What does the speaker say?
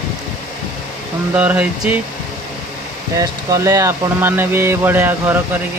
ସୁନ୍ଦର ହେଇଛି। ଟେଷ୍ଟ କଲେ ଆପଣମାନେ ବି ଏଇଭଳିଆ ଘର କରିକି।